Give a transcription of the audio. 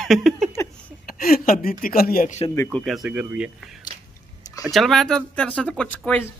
अदिति का रिएक्शन देखो कैसे कर रही है। चल मैं तो तेरे से तो कुछ क्विज।